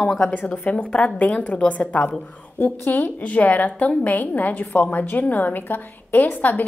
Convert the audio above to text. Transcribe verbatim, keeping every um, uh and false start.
A cabeça do fêmur para dentro do acetábulo, o que gera também, né, de forma dinâmica, estabilidade.